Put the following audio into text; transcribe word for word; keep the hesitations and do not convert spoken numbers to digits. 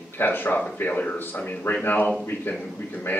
Catastrophic failures. I mean, right now, we can, we can manage.